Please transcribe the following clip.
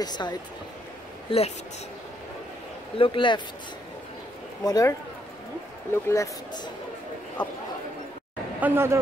Side. Left. Look left. Mother. Look left. Up. Another.